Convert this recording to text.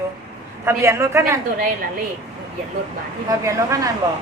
ทะเบียนรถคันนั้น แม่นตัวใดล่ะเลขทะเบียนรถบาทที่ ทะเบียนรถคันนั้นบอก